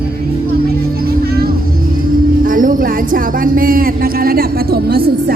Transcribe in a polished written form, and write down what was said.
ลูกหลานชาวบ้านแมดนะคะ ระดับประถมศึกษา